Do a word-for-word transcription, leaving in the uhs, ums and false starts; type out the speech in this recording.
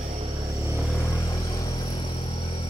(no speech)